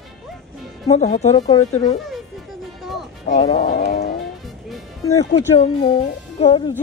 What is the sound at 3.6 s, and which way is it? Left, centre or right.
Speech, left.